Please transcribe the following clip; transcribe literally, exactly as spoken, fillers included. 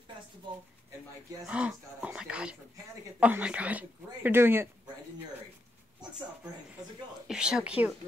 Festival, and my guest just got Oh my god. From Panic at the Oh my god. You're doing it. Brendon Urie. What's up, Brendon? How's it going? You're so cute.